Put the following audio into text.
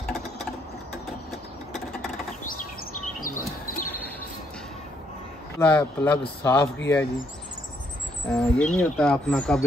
Plug साफ किया है जी। ये नहीं होता अपना कब।